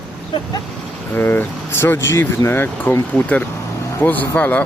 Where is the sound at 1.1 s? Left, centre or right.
Left.